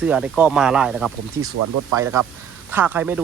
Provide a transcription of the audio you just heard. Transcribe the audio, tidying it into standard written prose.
สื้อนี่ก็มาไล่นะครับ ผมที่สวนรถไฟนะครับ ถ้าใครไม่ดู